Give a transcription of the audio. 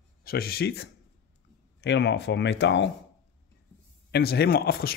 Zoals je ziet, helemaal van metaal. En het is helemaal afgesloten.